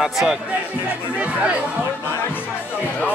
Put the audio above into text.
Not suck.